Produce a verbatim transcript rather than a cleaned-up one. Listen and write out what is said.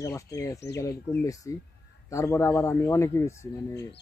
পাঁচ টাকা গেছে, এই গেলে কম বেশি। তারপরে আবার আমি অনেকই বেচছি, মানে।